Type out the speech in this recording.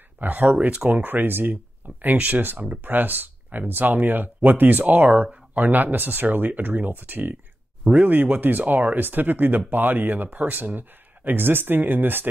My heart rate's going crazy. I'm anxious, I'm depressed, I have insomnia. What these are, are not necessarily adrenal fatigue. Really, what these are is typically the body and the person existing in this state.